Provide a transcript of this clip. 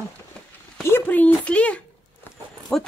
И принесли вот.